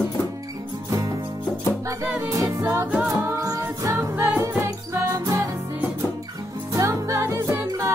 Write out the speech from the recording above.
My baby, it's all gone. Somebody makes my medicine. Somebody's in my